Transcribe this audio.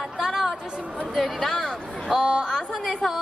따라와 주신 분들이랑 아산에서.